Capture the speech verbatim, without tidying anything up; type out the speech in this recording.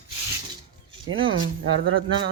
తిను, ఎవరి దొరుకుతున్నా.